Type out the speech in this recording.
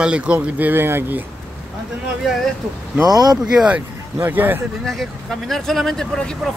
Malecón que te ven aquí. Antes no había esto. No, porque no aquí. Antes tenías que caminar solamente por aquí por.